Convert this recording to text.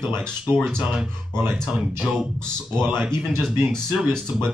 To like storytelling or like telling jokes or like even just being serious to but.